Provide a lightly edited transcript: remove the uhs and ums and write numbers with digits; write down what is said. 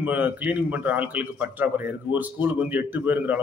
Cleaning பண்ணுற ஆட்களுக்கு பற்றாக்குறை இருக்குது. ஒரு ஸ்கூலுக்கு வந்து 8 பேருங்கிற அளவு.